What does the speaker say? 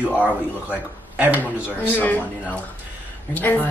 You are what you look like. Everyone deserves someone, you know. And